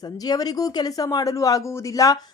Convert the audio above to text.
ಸಂಜೆಯವರೆಗೂ ಕೆಲಸ ಮಾಡಲು ಆಗುವುದಿಲ್ಲ.